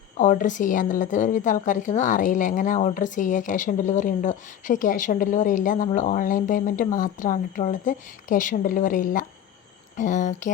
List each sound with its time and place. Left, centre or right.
0.2 s a woman's voice: left